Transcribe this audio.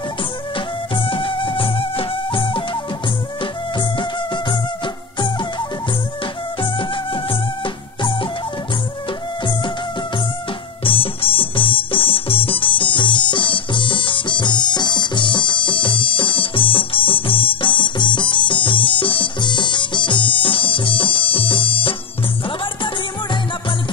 కలబడితే భీముడైన పనికి.